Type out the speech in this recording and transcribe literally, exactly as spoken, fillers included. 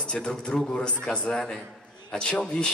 Друг другу рассказали, о чем еще.